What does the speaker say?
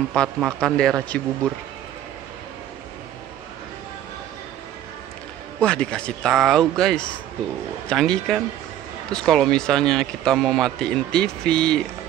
Tempat makan daerah Cibubur. Wah, dikasih tahu guys, tuh canggih kan. Terus kalau misalnya kita mau matiin TV,